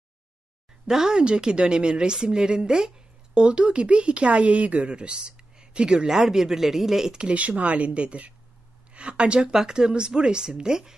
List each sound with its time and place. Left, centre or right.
0.8 s speech: centre
6.1 s speech: centre
7.3 s speech: right; by 11.0 s centre